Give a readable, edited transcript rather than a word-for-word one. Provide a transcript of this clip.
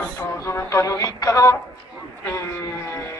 Sono Antonio Viccaro e